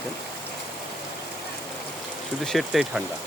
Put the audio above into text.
শুধু শেডটাই ঠান্ডা।